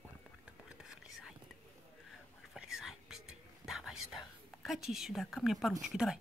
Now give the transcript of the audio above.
Ой, морда, морда вылезает. Ой, вылезает быстрее. Давай сюда. Катись сюда, ко мне по ручке, давай.